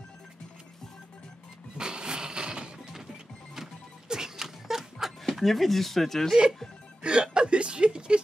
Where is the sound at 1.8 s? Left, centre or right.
Right.